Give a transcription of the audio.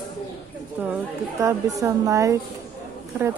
Tuh, kita bisa naik kereta.